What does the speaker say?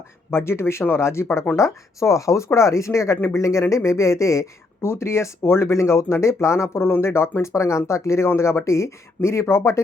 Budget విషయంలో రాజీ పడకుండా. So house కూడా రీసెంట్గా కట్టిన బిల్డింగేనండి. మేబీ అయితే 2-3 years old building అవుతుందండి. ప్లాన్ అప్రూవల్ ఉంది, డాక్యుమెంట్స్ పరంగా అంతా క్లియర్గా ఉంది కాబట్టి మీరు ఈ ప్రాపర్టీ.